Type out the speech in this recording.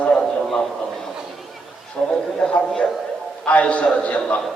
রাদিয়াল্লাহু তাআলা সবাই থেকে হাদিয়া আয়েশা রাদিয়াল্লাহু।